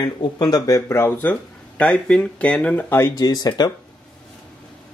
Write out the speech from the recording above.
And open the web browser. Type in Canon IJ setup.